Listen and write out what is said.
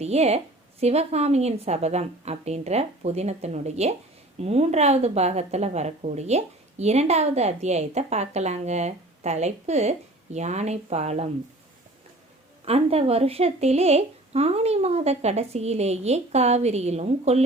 சிவகாமியின் சபதம் அப்படின்ற புதினத்தினுடைய மூன்றாவது பாகத்தில் வரக்கூடிய இரண்டாவது அத்தியாயத்தை பார்க்கலாங்க. தலைப்பு யானை பாலம். அந்த வருஷத்திலே ஆனி மாத கடைசியிலேயே காவிரியிலும்